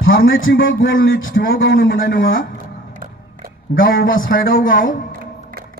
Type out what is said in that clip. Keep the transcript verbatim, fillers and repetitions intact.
फारनैथिंबो गलनि खिथुआव गावनो मोननाय नङा, गावबा साइडआव गाव।